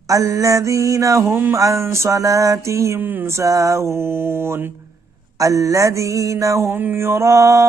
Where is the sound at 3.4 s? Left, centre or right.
Right.